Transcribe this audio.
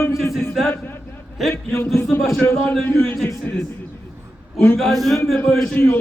Ki sizler hep yıldızlı başarılarla yürüyeceksiniz. Uygarlığın ve barışın yolu.